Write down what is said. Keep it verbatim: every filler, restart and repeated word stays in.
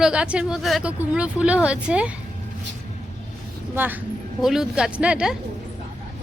গাছের মধ্যে দেখো কুমড়ো ফুলও হয়েছে। বাহ, হলুদ গাছ না এটা?